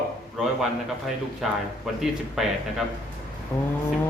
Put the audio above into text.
100 วันนะครับให้ลูกชายวันที่ 18 นะครับ โอ้